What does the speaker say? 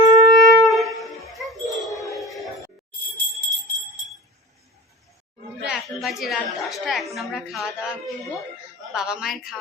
বন্ধুরা, এখন বাজে রাত 10টা। এখন আমরা খাওয়া দাওয়া করব। বাবা মায়ের খাওয়া।